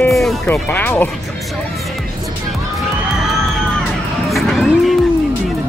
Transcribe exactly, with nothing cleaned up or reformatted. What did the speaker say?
Kapow.